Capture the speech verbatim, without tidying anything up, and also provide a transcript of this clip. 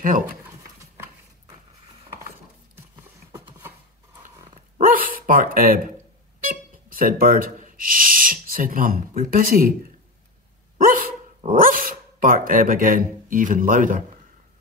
Help. Ruff, barked Eb. Beep, said Bird. Shh, said Mum, we're busy. Ruff, ruff, barked Eb again, even louder.